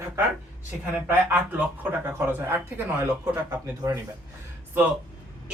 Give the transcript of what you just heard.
ঢাকার, সেখানে প্রায় 8 লক্ষ টাকা খরচ হয়, 8 থেকে 9 লক্ষ টাকা আপনি ধরে নেবেন। সো।